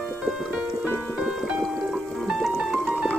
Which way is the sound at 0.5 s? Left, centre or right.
Right.